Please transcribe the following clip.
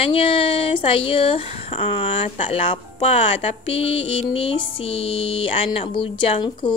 Sebenarnya saya tak lapar, tapi ini si anak bujangku.